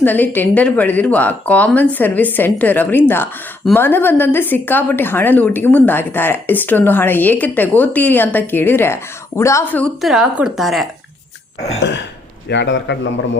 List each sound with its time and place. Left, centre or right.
0.0 s a woman's voice: centre
11.8 s a man's voice: left